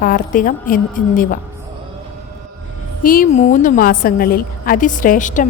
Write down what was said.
കാർത്തികം എന്നിവ. ഈ 3 മാസങ്ങളിൽ അതിശ്രേഷ്ഠ.